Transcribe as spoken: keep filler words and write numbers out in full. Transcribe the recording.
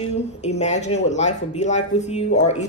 You imagining what life would be like with you, or